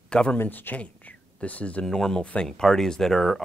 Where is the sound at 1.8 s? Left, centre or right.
Centre.